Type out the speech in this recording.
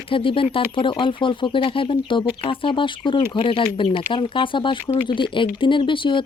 দিবেন, তারপরে অল্প অল্প করে খাইবেন। তবে কাঁচা বাঁশকুড়ুল ঘরে রাখবেন না, কারণ কাঁচা বাঁশকুড়ুল যদি একদিনের বেশি হয়।